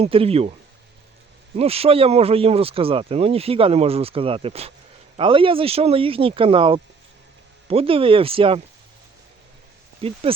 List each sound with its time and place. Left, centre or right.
0.0 s speech: right
1.5 s speech: right
10.0 s speech: right